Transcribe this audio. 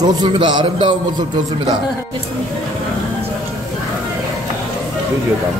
좋습니다. 아름다운 모습 좋습니다. 드디어 다.